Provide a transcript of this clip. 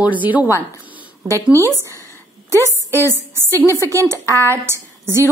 401. That means this is significant at